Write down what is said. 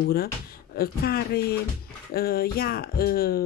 Care ia.